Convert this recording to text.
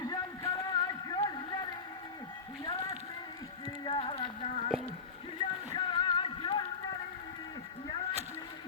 Güzel kara gözleri yaratmıştır yaradan. Güzel kara gözleri yaratmış.